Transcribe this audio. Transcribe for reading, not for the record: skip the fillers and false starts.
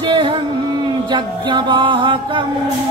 यज्ञवाहकं।